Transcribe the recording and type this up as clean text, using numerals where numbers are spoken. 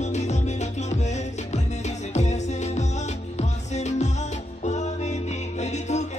Mami, dame la clave. Siempre me dice que se va, no hace nada. Baby, tú.